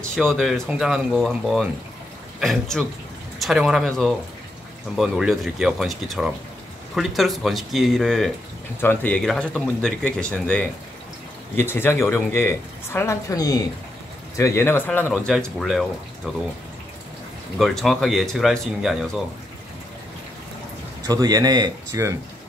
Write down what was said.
치어들 성장하는 거 한번 쭉 촬영을 하면서 한번 올려드릴게요. 번식기처럼. 폴립테루스 번식기를 저한테 얘기를 하셨던 분들이 꽤 계시는데 이게 제작이 어려운 게 산란편이 제가 얘네가 산란을 언제 할지 몰라요. 저도 이걸 정확하게 예측을 할 수 있는 게 아니어서 저도 얘네 지금.